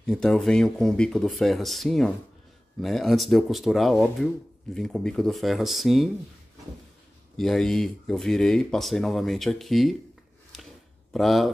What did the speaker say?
Então eu venho com o bico do ferro assim, ó, né? Antes de eu costurar, óbvio, vim com o bico do ferro assim. E aí eu virei, passei novamente aqui para